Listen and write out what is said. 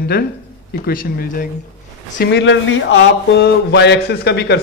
General equation मिल जाएगी। Similarly आप Y axis का भी कर।